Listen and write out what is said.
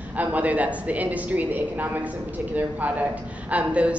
Whether that's the industry, the economics of a particular product, those